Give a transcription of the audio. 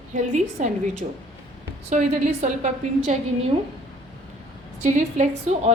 Healthy sandwich. So ಇದರಲ್ಲಿ ಸ್ವಲ್ಪ ಪಿಂಚಾಗಿ ನೀವು ಚಿಲ್ಲಿ ಫ್ಲೇಕ್ಸು.